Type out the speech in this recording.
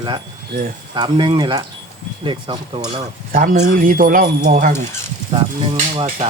ละ เออ 31 นี่ละ เลขสองตัวแล้ว 31 อีหลีตัวเล่าเว้าคักนี่ 31 ว่า